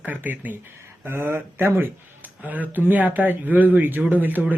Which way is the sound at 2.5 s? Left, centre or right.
Right.